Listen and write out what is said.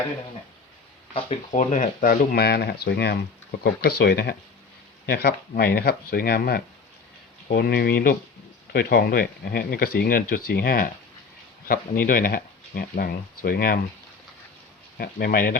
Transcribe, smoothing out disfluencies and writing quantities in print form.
ด้วยนะครับเนี่ย ครับเป็นโคนด้วยฮะตารูปม้านะฮะสวยงามประกบก็สวยนะฮะ เนี่ยครับใหม่นะครับ สวยงามมาก โคนมีรูปถ้วยทองด้วยนะฮะนี่ก็สีเงิน.45ครับ อันนี้ด้วยนะฮะเนี่ยหลังสวยงาม ฮะใหม่ๆเลยนะ